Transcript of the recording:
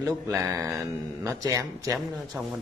Lúc là nó chém nó xong.